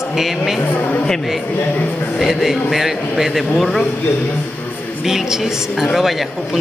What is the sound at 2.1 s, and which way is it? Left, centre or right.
Speech, centre.